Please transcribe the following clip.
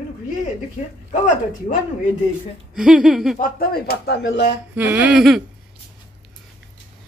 ये देखिए कवा तो थी वानु ये देख पत्ता में पत्ता मिला है।